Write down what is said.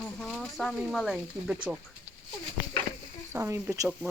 Ага, самий маленький бичок. Самий бичок.